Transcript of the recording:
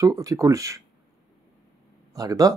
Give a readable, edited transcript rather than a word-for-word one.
في كلش هكذا.